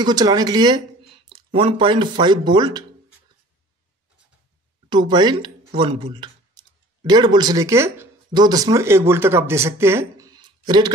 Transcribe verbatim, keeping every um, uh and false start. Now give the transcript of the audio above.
को चलाने के लिए one point five volt, two point one volt, डेढ़ वोल्ट से लेके दो दशमलव एक वोल्ट तक आप दे सकते हैं। रेड।